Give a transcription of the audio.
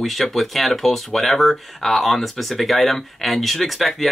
We ship with Canada Post, whatever, on the specific item, and you should expect the